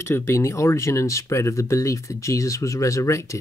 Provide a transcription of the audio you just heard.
To have been the origin and spread of the belief that Jesus was resurrected.